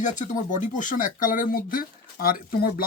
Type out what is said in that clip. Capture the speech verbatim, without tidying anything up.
যাচ্ছে তোমার body portion এক কালারের মধ্যে, আর তোমার।